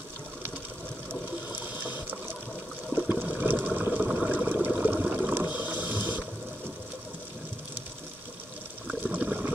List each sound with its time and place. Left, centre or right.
2.9 s water: right
3.6 s a sound: right
5.3 s ratchet: right
9.0 s water: right